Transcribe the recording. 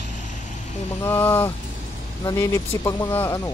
May mga naninipsi pang mga ano.